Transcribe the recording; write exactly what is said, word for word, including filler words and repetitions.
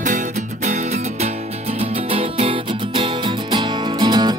(no speech)